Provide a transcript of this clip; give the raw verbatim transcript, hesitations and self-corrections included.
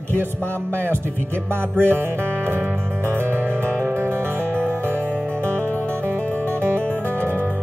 Kiss my mast if you get my drift.